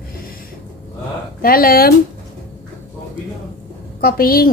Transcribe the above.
Dalem. Kopi.